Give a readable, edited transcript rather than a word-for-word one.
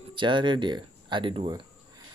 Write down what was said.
Cara dia ada dua.